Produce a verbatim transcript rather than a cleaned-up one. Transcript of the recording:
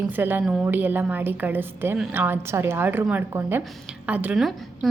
ಎಲ್ಲ ನೋಡಿ ಎಲ್ಲ ಮಾಡಿ ಕಳಿಸ್ದೆ, ಸಾರಿ, ಆರ್ಡ್ರ್ ಮಾಡಿಕೊಂಡೆ. ಆದ್ರೂ.